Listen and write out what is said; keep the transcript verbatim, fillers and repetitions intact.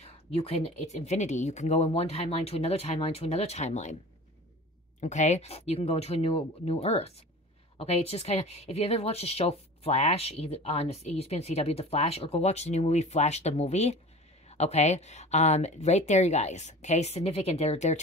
You can, it's infinity. You can go in one timeline to another timeline to another timeline. Okay? You can go to a new, new Earth. Okay? It's just kind of, if you ever watched the show Flash, either on, it used to be on C W, The Flash, or go watch the new movie, Flash the Movie. Okay? Um, right there, you guys. Okay? Significant. They're, they're